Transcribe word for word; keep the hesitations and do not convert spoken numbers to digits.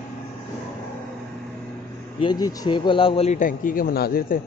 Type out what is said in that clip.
ये जी छः लाख वाली टैंकी के मनाजिर थे।